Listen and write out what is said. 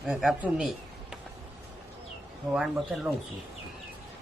เออกับซุ่มนี่ เพราะว่ามันบ่ทันลงสูตร